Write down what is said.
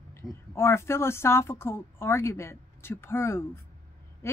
or a philosophical argument to prove.